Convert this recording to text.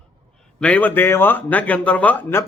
നൈവ ദേവ ന ഗന്ധർവ ന.